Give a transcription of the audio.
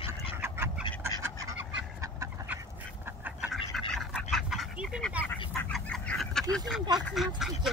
Do you think that's enough to get?